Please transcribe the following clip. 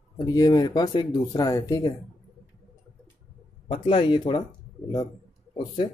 और ये मेरे पास एक दूसरा है, ठीक है, पतला है ये थोड़ा, मतलब उससे।